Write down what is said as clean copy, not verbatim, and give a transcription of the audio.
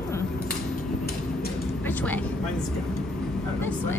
Which way? This way.